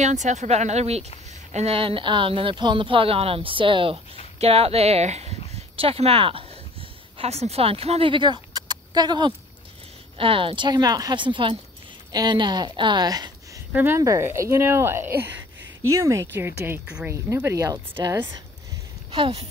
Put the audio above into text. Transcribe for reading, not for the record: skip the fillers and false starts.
On sale for about another week, and then they're pulling the plug on them. So get out there, check them out, have some fun. Come on, baby girl, gotta go home. Check them out, have some fun, and remember, you know, you make your day great. Nobody else does. Have a